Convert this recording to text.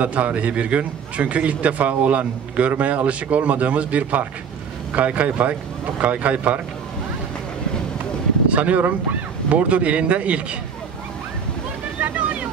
Tarihi bir gün. Çünkü ilk defa olan, görmeye alışık olmadığımız bir park. Kaykay Park. Kaykay Park. Sanıyorum Burdur ilinde ilk.